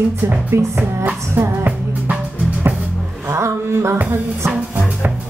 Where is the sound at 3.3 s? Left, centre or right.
Right.